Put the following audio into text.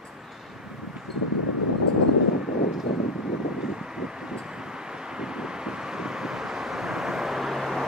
(no speech)